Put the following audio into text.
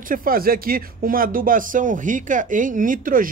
Você fazer aqui uma adubação rica em nitrogênio.